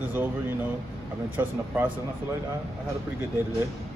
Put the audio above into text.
Is over, you know. I've been trusting the process, and I feel like I had a pretty good day today.